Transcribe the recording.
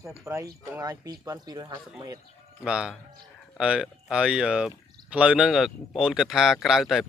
ព្រៃចម្ងាយ2250ម៉ែត្រ។ បាទហើយផ្លូវហ្នឹងបងអូនគិតថាក្រៅតែ